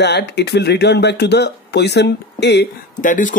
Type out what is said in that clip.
That it will return back to the position A, that is